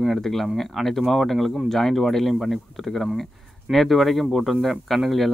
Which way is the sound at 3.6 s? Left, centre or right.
Centre.